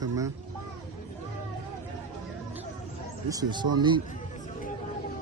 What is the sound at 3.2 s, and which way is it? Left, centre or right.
Speech, centre.